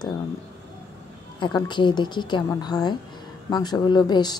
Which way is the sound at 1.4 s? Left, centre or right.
Centre.